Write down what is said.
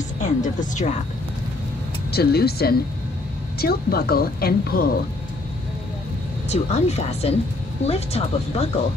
End of the strap. To loosen, tilt buckle and pull. To unfasten, lift top of buckle